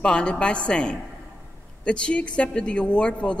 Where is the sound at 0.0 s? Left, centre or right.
Centre.